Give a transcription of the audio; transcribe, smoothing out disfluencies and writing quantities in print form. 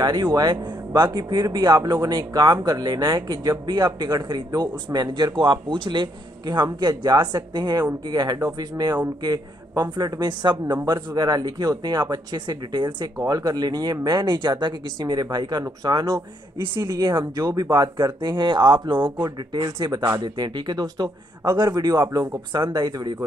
जारी हुआ है। बाकी फिर भी आप लोगों ने एक काम कर लेना है कि जब भी आप टिकट ख़रीदो उस मैनेजर को आप पूछ लें कि हम क्या जा सकते हैं। उनके हेड ऑफिस में उनके पम्फलेट में सब नंबर्स वगैरह लिखे होते हैं, आप अच्छे से डिटेल से कॉल कर लेनी है। मैं नहीं चाहता कि किसी मेरे भाई का नुकसान हो, इसीलिए हम जो भी बात करते हैं आप लोगों को डिटेल से बता देते हैं। ठीक है दोस्तों, अगर वीडियो आप लोगों को पसंद आई तो वीडियो को।